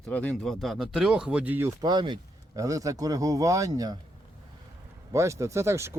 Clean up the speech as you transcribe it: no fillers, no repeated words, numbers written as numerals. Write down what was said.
Один, два, да. На трьох водіїв пам'ять, електрокоригування. Бачите, це так.